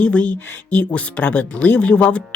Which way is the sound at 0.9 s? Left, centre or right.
Left.